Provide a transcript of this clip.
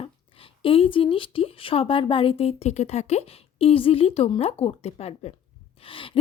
এই জিনিসটি সবার বাড়িতেই থেকে থাকে, ইজিলি তোমরা করতে পারবে।